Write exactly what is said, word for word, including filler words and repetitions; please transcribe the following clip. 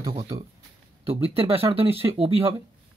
কত? তো বৃত্তের ব্যাসার্ধ নিশ্চয়ই ওবি হবে।